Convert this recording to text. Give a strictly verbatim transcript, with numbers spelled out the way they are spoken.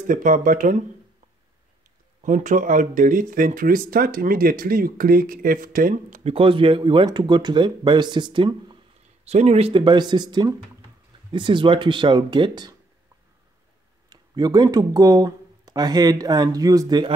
The power button, Control Alt Delete. Then to restart immediately, you click F ten because we, are, we want to go to the BIOS system. So when you reach the BIOS system, this is what we shall get. We are going to go ahead and use the